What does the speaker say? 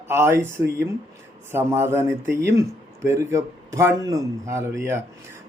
ஆயுசையும் சமாதானத்தையும் பெருக பண்ணும். ஹல்லேலூயா.